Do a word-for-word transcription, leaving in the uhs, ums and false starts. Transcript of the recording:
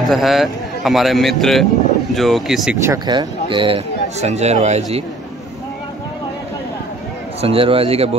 है हमारे मित्र जो कि शिक्षक है संजय रॉय जी। संजय रॉय जी का बहुत।